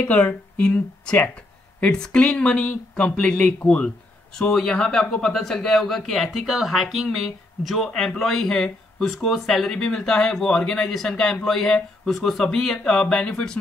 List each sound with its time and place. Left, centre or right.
0.1 s speech: centre
4.4 s speech: centre